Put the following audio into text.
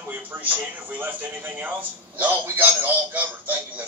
We appreciate it. If we left anything else? No, we got it all covered. Thank you, Mr.